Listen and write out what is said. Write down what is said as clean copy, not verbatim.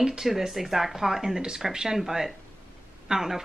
Link to this exact pot in the description, but I don't know if